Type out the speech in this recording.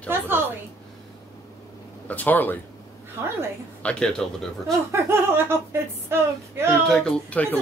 That's Holly. That's Harley. Harley. I can't tell the difference. Oh, her little outfit's so cute. Here, take a